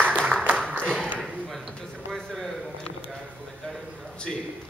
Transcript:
Bueno, entonces puede ser el momento que hagan comentarios, ¿no? Sí.